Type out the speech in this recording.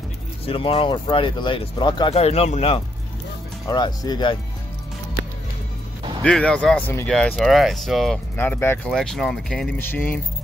See you tomorrow or Friday at the latest. But I got your number now. All right, see you guys. Dude, that was awesome, you guys. All right, so not a bad collection on the candy machine.